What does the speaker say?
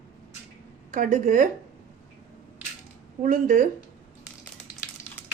கடுகு, உளுந்து.